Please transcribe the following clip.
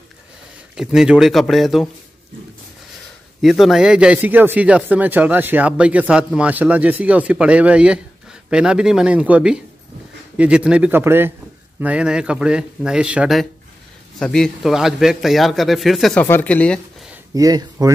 कितने जोड़े कपड़े हैं। तो ये तो नए जैसी के उसी जब से मैं चल रहा शिहाब भाई के साथ माशाल्लाह, जैसी के उसी पड़े हुए हैं। ये पहना भी नहीं मैंने इनको अभी। ये जितने भी कपड़े नए नए कपड़े, नए शर्ट है सभी। तो आज बैग तैयार कर रहे फिर से सफ़र के लिए। ये।